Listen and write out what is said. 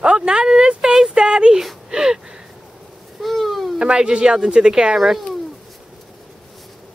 Oh, not in his face, Daddy. I might have just yelled into the camera.